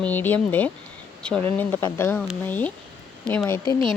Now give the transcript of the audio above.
మీడియందే. చూడండి ఇంత పెద్దగా ఉన్నాయి. నేనైతే.